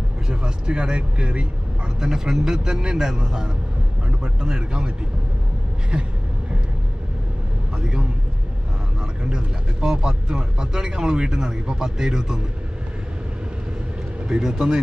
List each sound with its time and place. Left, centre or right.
0.3 s speech: right
2.0 s speech: centre
4.2 s speech: right
7.7 s a man's voice: right
9.3 s speech: right
14.4 s speech: right